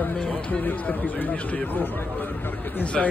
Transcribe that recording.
The main through which the people used to go inside.